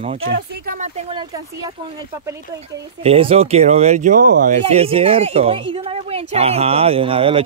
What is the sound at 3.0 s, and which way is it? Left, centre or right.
Speech, centre.